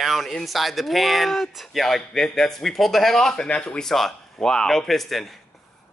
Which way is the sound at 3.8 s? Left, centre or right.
Centre.